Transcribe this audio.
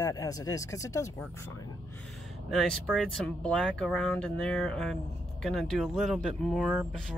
That as it is, because it does work fine. Then I sprayed some black around in there. I'm gonna do a little bit more before.